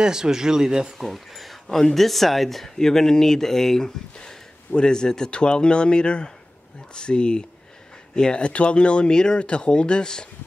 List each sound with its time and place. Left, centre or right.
0.0 s speech: centre
0.9 s speech: centre